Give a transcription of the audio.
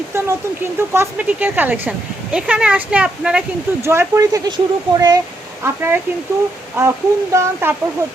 নিত্য নতুন কিন্তু কসমেটিকের কালেকশন। এখানে আসলে আপনারা কিন্তু জয়পুরি থেকে শুরু করে আপনারা কিন্তু কুন্দন, তারপর।